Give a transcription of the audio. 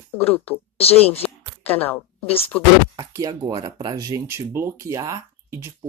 Grupo, G. Canal, Bispo Aqui agora, para a gente bloquear e depois.